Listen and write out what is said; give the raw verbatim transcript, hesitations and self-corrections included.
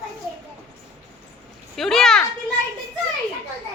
एवढ्या. ती लाईटच आहे.